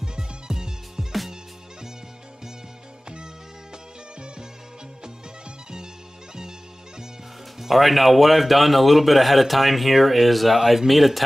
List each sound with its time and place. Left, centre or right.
0.0 s music: centre
7.6 s speech: centre